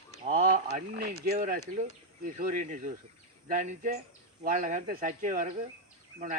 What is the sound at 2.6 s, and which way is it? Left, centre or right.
Speech, right.